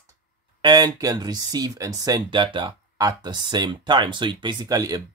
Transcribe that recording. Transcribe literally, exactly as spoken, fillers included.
and can receive and send data at the same time. So it's basically a